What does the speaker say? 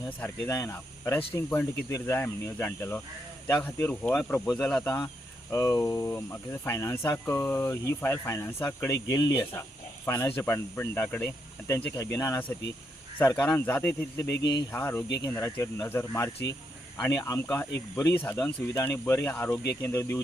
हें सारकें जायना. रेस्टींग पॉयंट कितें तरी जाय म्हण जाणटेलो. त्या खातीर हो प्रपोजल आतां म्हाका फायनान्साक, ही फायल फायनान्सा कडेन गेल्ली आसा, फायनान्स डिपार्टमेंटा कडेन, आनी तेंच्या कॅबिनान आसा ती. सरकारान जाता तितले बेगीन ह्या आरोग्य केंद्राचेर नजर मारची आनी आमकां एक बरी साधन सुविधा आनी बरें आरोग्य केंद्र दिवचें.